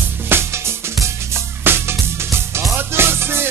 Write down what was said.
Addò stai?